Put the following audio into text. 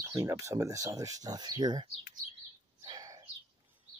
Clean up some of this other stuff here.